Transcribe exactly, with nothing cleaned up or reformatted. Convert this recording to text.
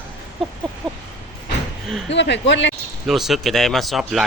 คือว่าไผกดเลย รู้สึกจะได้มาซอฟไล